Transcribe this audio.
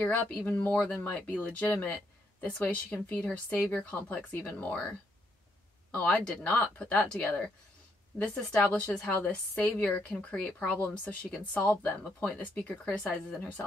Up even more than might be legitimate. This way she can feed her savior complex even more. Oh, I did not put that together. This establishes how this savior can create problems so she can solve them, a point the speaker criticizes in herself.